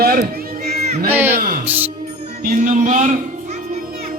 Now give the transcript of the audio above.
Naina, 3 number.